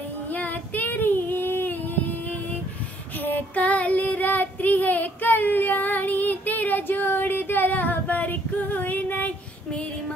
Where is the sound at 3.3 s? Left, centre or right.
Left.